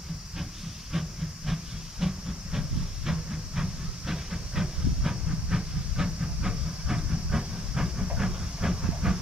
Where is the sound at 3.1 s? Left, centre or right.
Centre.